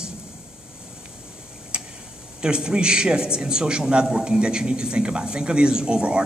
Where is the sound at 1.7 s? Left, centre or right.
Centre.